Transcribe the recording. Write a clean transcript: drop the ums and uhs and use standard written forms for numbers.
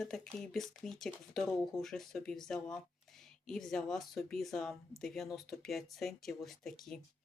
Такий бісквітик в дорогу вже собі взяла. І взяла собі за 95 центів ось такі.